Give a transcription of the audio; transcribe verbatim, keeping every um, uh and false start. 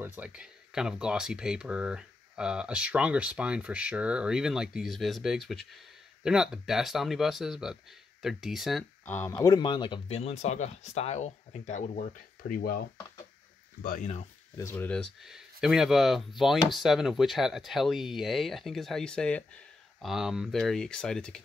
It's like kind of glossy paper, uh, a stronger spine for sure, or even like these Vizbigs, which they're not the best omnibuses, but they're decent. Um, I wouldn't mind like a Vinland Saga style. I think that would work pretty well. But, you know, it is what it is. Then we have a uh, volume seven of Witch Hat Atelier, I think is how you say it. Um, very excited to